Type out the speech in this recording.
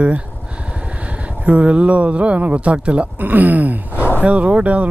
ಇವರೆಲ್ಲ ಹೋದ್ರು ಏನೋ ಗೊತ್ತಾಗ್ತಿಲ್ಲ. ಯಾವ್ದು ರೋಡ್ ಏನಾದ್ರು.